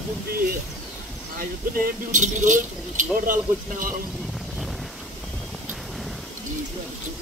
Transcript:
ఉంది. ఆ యుద్ధం ఏం మీరు లోడ్రాలకు వచ్చిన వారు ఉంది.